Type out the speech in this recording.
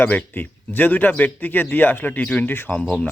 ব্যক্তি, যে দুইটা ব্যক্তিকে দিয়ে আসলে টি-20 সম্ভব না।